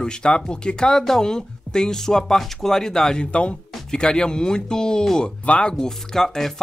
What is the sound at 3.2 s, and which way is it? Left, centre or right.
Speech, left.